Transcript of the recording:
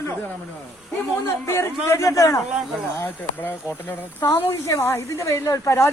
ഈ 3 പേര് ചെടിയൊക്കെ വേണം. സാമൂഹ്യ ക്ഷേമം. ഇതിന്റെ പേരിൽ ഒരു പരാതി.